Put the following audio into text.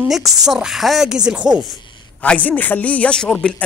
نكسر حاجز الخوف، عايزين نخليه يشعر بالأمان.